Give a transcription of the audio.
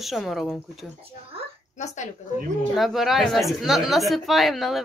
Що ми робимо, кутю? На стелю кидаємо. Набираємо, насипаємо, наливаємо.